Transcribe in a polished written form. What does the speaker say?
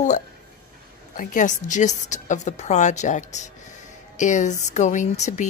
I guess, gist of the project is going to be